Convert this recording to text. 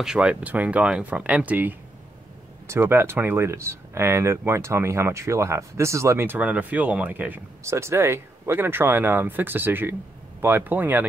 Fluctuate between going from empty to about 20 liters, and it won't tell me how much fuel I have. This has led me to run out of fuel on one occasion. So today, we're going to try and fix this issue by pulling out.